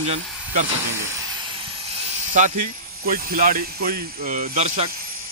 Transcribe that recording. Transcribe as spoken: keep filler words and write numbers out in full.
कर सकेंगे। साथ ही कोई खिलाड़ी, कोई दर्शक।